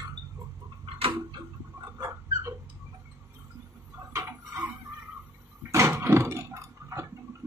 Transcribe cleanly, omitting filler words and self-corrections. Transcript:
(no speech)